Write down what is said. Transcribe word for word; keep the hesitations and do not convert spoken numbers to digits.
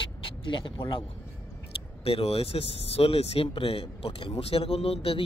Le hace por el agua. Pero ese suele siempre, porque el murciélago no es de día.